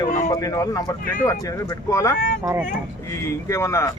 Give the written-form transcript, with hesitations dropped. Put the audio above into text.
Number లేని వాళ్ళు number plate అర్జెంట్గా పెట్టుకోవాలా. ఈ ఇంకేమన్నా?